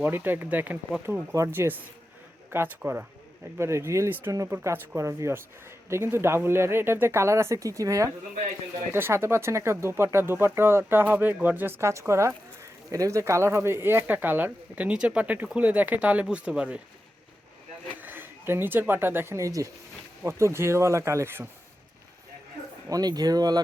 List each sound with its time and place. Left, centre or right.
0.0 s speech: right
3.6 s speech: right
8.9 s speech: right
16.2 s speech: centre
18.0 s speech: right
22.9 s speech: right